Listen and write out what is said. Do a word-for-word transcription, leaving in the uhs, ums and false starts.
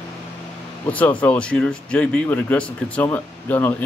What's up, fellow shooters? J B with Aggressive Concealment. Got another